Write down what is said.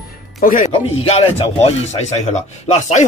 OK，咁而家咧就可以洗洗佢啦。嗱，洗。